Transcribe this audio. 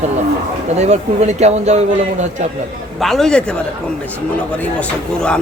তাহলে এবার কুরবানি কেমন যাবে বলে মনে হচ্ছে আপনার? ভালোই যেতে পারে কম বেশি, মনে করি এই বছর গরু।